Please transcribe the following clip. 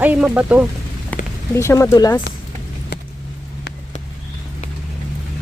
Ay, mabato. Hindi siya madulas.